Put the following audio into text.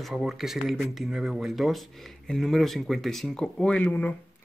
Favor, que sería el 29 o el 2, el número 55 o el 1.